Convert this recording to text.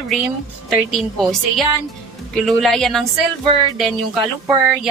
Rim 13 po. So yan, kinulayan ng silver, then yung caliper,